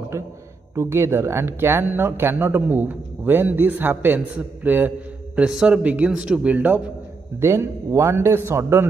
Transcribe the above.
Together and cannot move. When this happens, pressure begins to build up. Then one day suddenly.